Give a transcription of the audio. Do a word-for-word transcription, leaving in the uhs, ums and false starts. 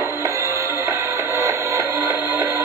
(no speech)